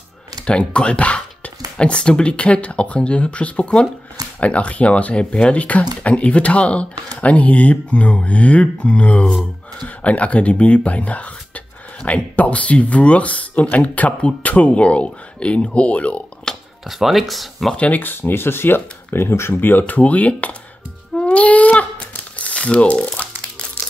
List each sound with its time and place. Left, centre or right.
0.5 s speech: left
16.5 s a sound: centre
16.8 s speech: centre
17.9 s speech: left
19.5 s speech: left
19.9 s speech: left
21.2 s a sound: left